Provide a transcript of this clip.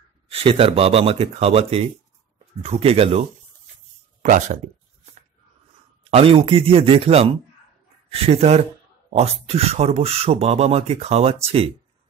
সে তার বাবা মাকে খাওয়াতে ঢুকে গেল প্রাসাদে। আমি উকি দিয়ে দেখলাম সে তার অস্থি সর্বস্ব বাবা মাকে খাওয়াচ্ছে।